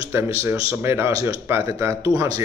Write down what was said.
Systeemissä, jossa meidän asioista päätetään tuhansia.